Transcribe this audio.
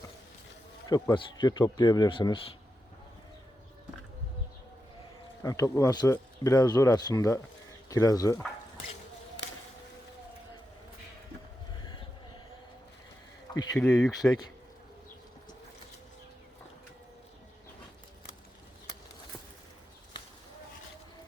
Çok basitçe toplayabilirsiniz. Yani toplaması biraz zor aslında kirazı. İşçiliği yüksek.